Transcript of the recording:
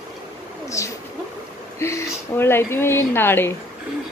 और लाई थी मैं ये नाड़े।